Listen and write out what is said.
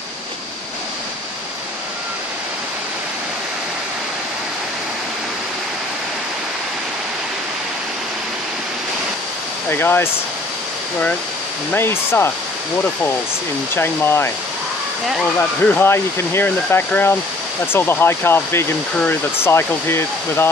Hey guys, we're at Mae Sak Waterfalls in Chiang Mai. Yeah. All that hoo-ha you can hear in the background, that's all the High Carb Vegan crew that cycled here with us.